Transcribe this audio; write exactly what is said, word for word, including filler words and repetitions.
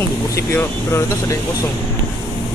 Kursi prioritas ada yang kosong.